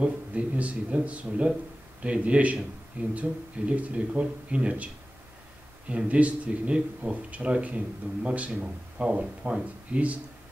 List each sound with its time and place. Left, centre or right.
0.0 s a man's voice: right